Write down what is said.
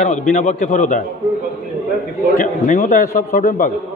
बिना बग के थोड़े होता है क्या? नहीं होता है सब सॉफ्टवेयर बग।